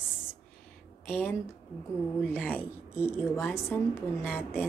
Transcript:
And gulay. Iiwasan po natin.